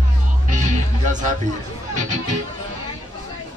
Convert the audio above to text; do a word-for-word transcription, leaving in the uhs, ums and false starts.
You guys happy?